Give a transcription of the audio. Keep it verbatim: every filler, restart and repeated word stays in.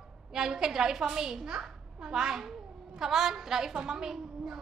Yeah, you can draw it for me. No. Why? Come on, draw it for mommy. No.